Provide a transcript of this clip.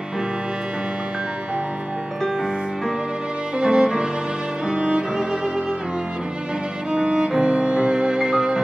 (no speech)